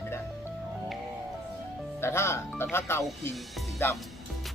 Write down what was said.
ไม่ได้ อ๋อ แต่ถ้าเกาคิงสีดำ